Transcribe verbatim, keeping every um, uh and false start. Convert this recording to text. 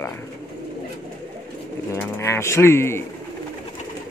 Itu yang asli.